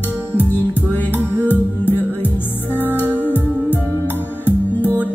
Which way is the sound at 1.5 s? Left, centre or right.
Left.